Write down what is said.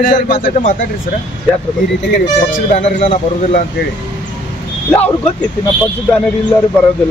ಮಾತಾಡ್ರಿ ಸರ್, ಈ ರೀತಿ ಪಕ್ಷದ ಬ್ಯಾನರ್ ಇಲ್ಲ, ನಾ ಬರೋದಿಲ್ಲ ಅಂತ ಹೇಳಿ. ಇಲ್ಲ, ಅವ್ರಿಗೆ ಗೊತ್ತೈತಿ ನಾ ಪಕ್ಷದ ಬ್ಯಾನರ್ ಇಲ್ಲಾರು ಬರೋದಿಲ್ಲ.